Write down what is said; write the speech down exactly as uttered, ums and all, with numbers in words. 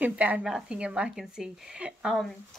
Bad mouthing him, I can see. Um,